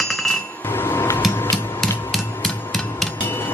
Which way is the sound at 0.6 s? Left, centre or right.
Left.